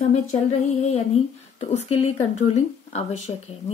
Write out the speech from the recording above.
में चल रही है या नहीं, तो उसके लिए कंट्रोलिंग आवश्यक है।